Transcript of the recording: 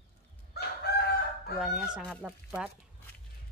Buahnya sangat lebat.